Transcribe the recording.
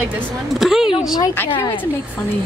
Like this one? Paige! I don't like that. I can't wait to make fun of you.